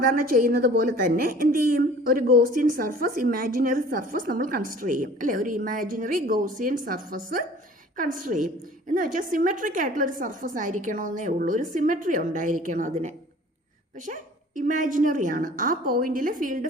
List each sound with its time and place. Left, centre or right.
0.0 s a woman's voice: right